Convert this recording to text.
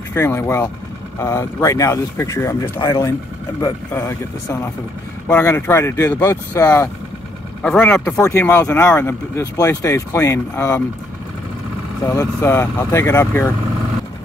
Extremely well. Right now, this picture, I'm just idling, but get the sun off of it. What I'm going to try to do, the boat's, I've run up to 14 miles an hour and the display stays clean. So I'll take it up here.